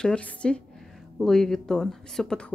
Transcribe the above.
Шерсти Louis Vuitton. Все подходит.